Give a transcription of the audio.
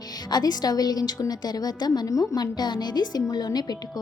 అది స్టవ్ వెలిగించుకున్న తర్వాత మనము మంట అనేది సిమ్ములోనే పెట్టుకోవాలి.